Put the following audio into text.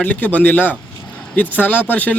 ಮಾಡಲಿಕ್ಕೆ ಬಂದಿಲ್ಲ. ಇದು ಸ್ಥಳ ಪರಿಶೀಲನೆ.